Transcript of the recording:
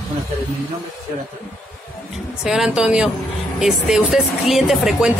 Buenas tardes, mi nombre es señor Antonio. Señor Antonio, usted es cliente frecuente.